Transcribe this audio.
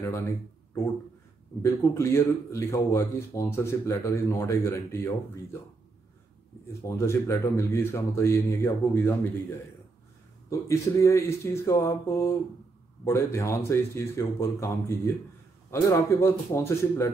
Canada ने बिल्कुल clear लिखा हुआ कि sponsorship letter is not a guarantee of visa। Sponsorship letter मिल गई, इसका मतलब ये नहीं है कि आपको वीज़ा मिल ही जाएगा। तो इसलिए इस चीज़ का आप बड़े ध्यान से इस चीज़ के ऊपर काम कीजिए। अगर आपके पास स्पॉन्सरशिप लेटर